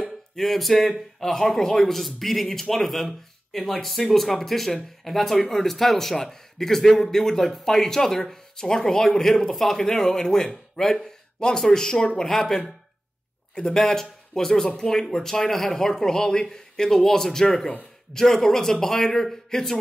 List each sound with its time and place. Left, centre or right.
0.4 s speech: centre
13.7 s speech: centre